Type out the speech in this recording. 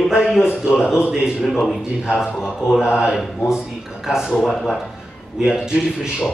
You buy US dollar, those days, remember we didn't have Coca-Cola and Mosi, Kakaso, what. We had duty-free shop.